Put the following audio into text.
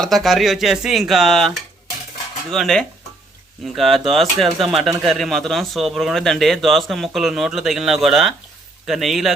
తర్వాత కర్రీ వచ్చేసి ఇంకా ఇదిగోండి, ఇంకా దోసకాయలతో మటన్ కర్రీ మాత్రం సూపర్గా ఉంటుందండి. దోసకాయ ముక్కలు నోట్లో తగిలినా కూడా ఇంకా నెయ్యిలా.